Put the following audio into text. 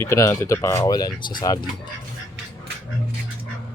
Dito na natin ito pakakawalan sa saging.